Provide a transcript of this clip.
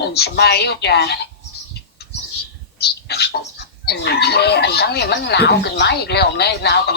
สบายอยู่จ้ะ นี่อันทั้งนี้มันหนาวขึ้นมาอีกแล้วแม่หนาว